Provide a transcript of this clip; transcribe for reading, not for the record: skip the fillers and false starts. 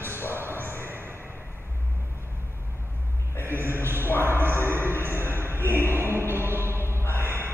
Los cuates de él. Hay que ser los cuates de él y estar bien juntos a él.